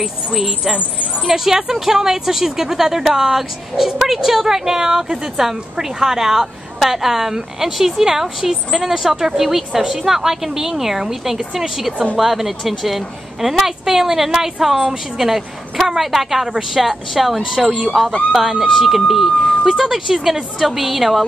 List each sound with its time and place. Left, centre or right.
0.0 s a woman's voice: centre